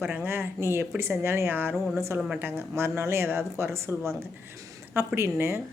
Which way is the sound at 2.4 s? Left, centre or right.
Right.